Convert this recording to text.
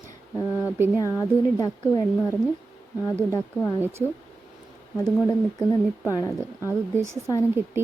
പിന്നെ ആദുവിന് ഡക്ക് വേണമെന്ന് പറഞ്ഞ് ആദു ഡക്ക് വാങ്ങിച്ചു. അതും കൊണ്ട് നിൽക്കുന്ന നിപ്പാണത്. അത് ഉദ്ദേശിച്ച സാധനം കിട്ടി.